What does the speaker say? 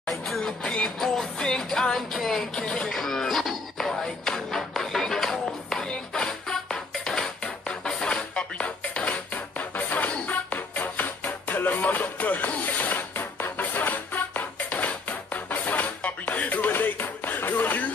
Do people think I'm gay? Why do people think? Tell 'em I'm Doctor Who are they? Who are you?